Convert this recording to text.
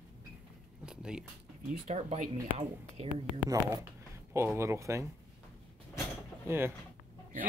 That's neat. If you start biting me, I will tear your No. Pull a little thing. Yeah. Here,